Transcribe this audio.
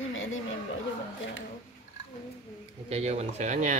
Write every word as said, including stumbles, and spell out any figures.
Mẹ đi mẹ bỏ vô bình cho. Cho vô bình sữa nha.